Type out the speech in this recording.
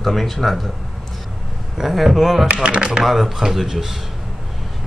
Absolutamente nada. É, não vou mais falar da tomada por causa disso.